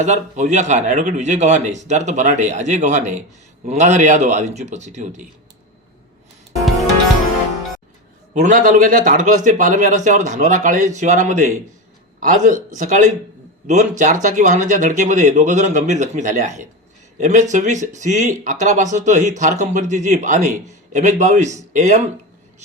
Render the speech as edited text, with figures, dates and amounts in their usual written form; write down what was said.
खासदार फौजिया खान, ॲडव्होकेट विजय गव्हाणे, सिद्धार्थ बराडे, अजय गव्हाणे, गंगाधर यादव आदींची उपस्थिती होती. पूर्णा तालुक्यातल्या ताडकळस ते पालम या रस्त्यावर धानोरा काळे शिवारामध्ये आज सकाळी दोन चारचाकी वाहनांच्या धडकेमध्ये दोघं जण गंभीर जखमी झाले आहेत. MH 26 C 1162 ही थार कंपनीची जीप आणि MH 22 AM.